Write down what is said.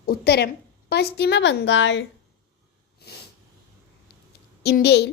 ഉത്തരം പശ്ചിമ ബംഗാൾ. ഇന്ത്യയിൽ